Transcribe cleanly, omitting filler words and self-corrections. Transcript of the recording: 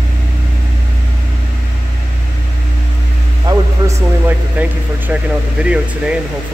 I would personally like to thank you for checking out the video today, and hopefully